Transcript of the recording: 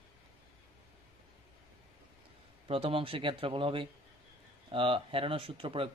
প্রথম অংশের ক্ষেত্রফল হবে হেরনের সূত্র প্রয়োগ।